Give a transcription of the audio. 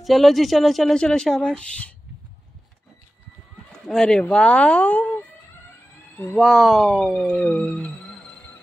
चलो जी, चलो चलो चलो, शाबाश। अरे वाह वाह।